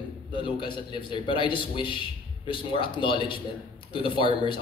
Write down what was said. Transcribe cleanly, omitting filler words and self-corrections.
The locals that lives there. But I just wish there's more acknowledgement to the farmers.